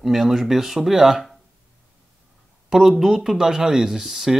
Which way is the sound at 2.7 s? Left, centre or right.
Centre.